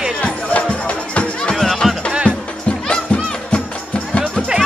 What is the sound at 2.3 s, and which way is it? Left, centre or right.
Music, left.